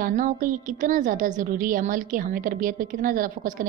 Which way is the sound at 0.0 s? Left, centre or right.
Right.